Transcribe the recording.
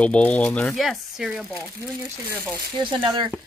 Bowl on there? Yes, cereal bowl. You and your cereal bowls. Here's another.